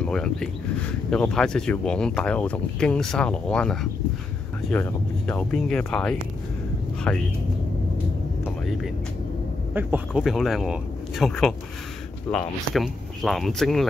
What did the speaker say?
冇人嚟，有個牌寫住往大澳同經沙螺灣啊。呢個右邊嘅牌係同埋呢邊，哇，嗰邊好靚喎，有個藍色咁藍精靈。